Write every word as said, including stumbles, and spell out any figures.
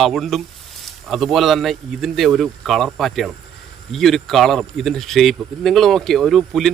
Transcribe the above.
സൗണ്ടും അതുപോലെ തന്നെ ഇതിന്റെ ഒരു കളർ പാറ്റേണും ഈ ഒരു കളറും ഇതിന്റെ ഷേപ്പും ഇത് നിങ്ങൾ നോക്കിയേ, ഒരു പുല്ലിന്റെ.